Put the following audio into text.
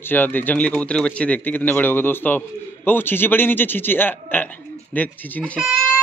देख जंगली कबूतर के बच्चे देखते कितने बड़े हो गए दोस्तों। वो चीची पड़ी नीचे, चीची आ, आ, देख चीची नीचे।